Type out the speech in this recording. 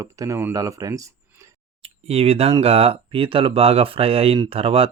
కలుపుతూనే ఉండాలి ఫ్రెండ్స్. ఈ విధంగా పీతలు బాగా ఫ్రై అయిన తర్వాత.